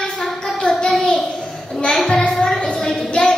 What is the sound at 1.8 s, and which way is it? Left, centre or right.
Child singing, left.